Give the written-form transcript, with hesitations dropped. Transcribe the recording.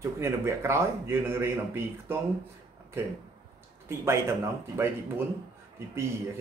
ជួបគ្នានៅវគ្គក្រោយយើងនឹងរៀនអំពីខ្ទង់ OK ទី3តែម្ដងទី3ទី4ទី2។